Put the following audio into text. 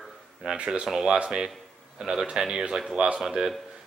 And I'm sure this one will last me another 10 years like the last one did.